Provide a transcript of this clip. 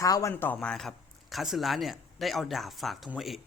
ช้าวันต่อมาครับคาสึระเนี่ยได้เอาดาบฝากโทโมเอะ